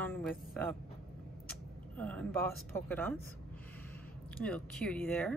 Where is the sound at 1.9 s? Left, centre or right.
Centre.